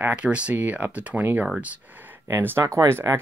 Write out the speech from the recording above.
Accuracy up to 20 yards. And it's not quite as